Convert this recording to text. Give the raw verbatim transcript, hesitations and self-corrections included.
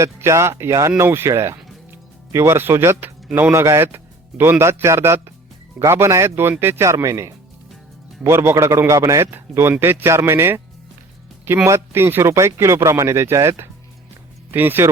च्या या नऊ शेळ्या प्युअर सोजत, नऊ नग आहेत, दोन दात, चार दात, गाभण आहेत, दोन ते चार महिने. बोर बोकडाकडून गाभण आहेत, दोन ते चार महिने. किंमत तीनशे रुपये किलोप्रमाणे द्यायचे आहेत, तीनशे.